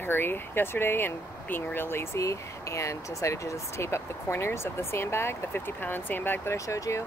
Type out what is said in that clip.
Hurry yesterday and being real lazy and decided to just tape up the corners of the sandbag, the 50-pound sandbag that I showed you.